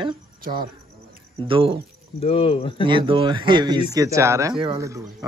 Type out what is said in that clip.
4 2 2, ये 2 हैं, ये भी इसके 4 हैं। ये वाले 2 हैं।